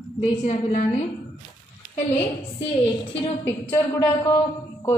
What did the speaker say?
ଦେଇଛି ନା ପିଲାମାନେ? ହେଲେ ସିଏ ଏଥିରୁ ପିକ୍ଚର ଗୁଡ଼ାକ।